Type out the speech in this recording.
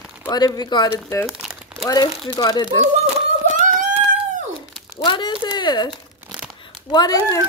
What if we got it this? What if we got it this? Whoa, whoa, whoa, whoa! What is it? What is it?